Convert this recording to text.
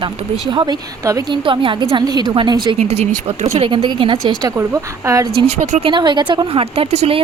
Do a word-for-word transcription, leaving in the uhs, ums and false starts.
দাম তো বেশি হবেই, তবে কিন্তু আমি আগে জানলে এই দোকানে এসে কিন্তু জিনিসপত্র এখান থেকে কেনার চেষ্টা করব। আর জিনিসপত্র কেনা হয়ে গেছে, এখন হাঁটতে হাঁটতে চলে।